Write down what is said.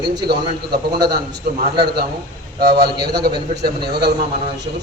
గురించి గవర్నమెంట్తో తప్పకుండా దాని దృష్టిలో మాట్లాడతాము. వాళ్ళకి ఏ విధంగా బెనిఫిట్స్ ఏమైనా ఇవ్వగలమా మన విషయం గురించి.